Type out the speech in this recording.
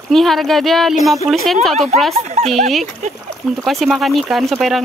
Ni harga dia 50 sen satu plastik untuk kasih makan ikan supaya